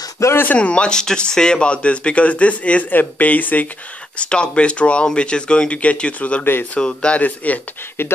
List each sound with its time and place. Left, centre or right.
0.2 s speech: left
0.6 s speech: centre
4.2 s speech: centre